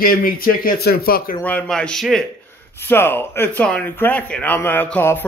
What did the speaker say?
Give me tickets and fucking run my shit. So, it's on and cracking. I'm gonna call for